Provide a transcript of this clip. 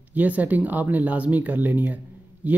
ये सेटिंग आपने लाजमी कर लेनी है। ये।